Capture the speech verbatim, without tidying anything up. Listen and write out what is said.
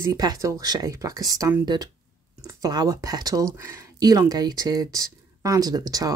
Petal shape, like a standard flower petal, elongated, rounded at the top.